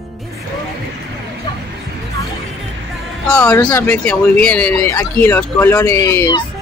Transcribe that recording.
Oh, no se aprecia muy bien aquí los colores.